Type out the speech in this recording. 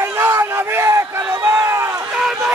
¡Enana vieja nomás!